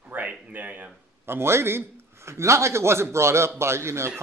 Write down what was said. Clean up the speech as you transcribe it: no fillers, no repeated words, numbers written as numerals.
Right, there I am. I'm waiting. Not like it wasn't brought up by, you know,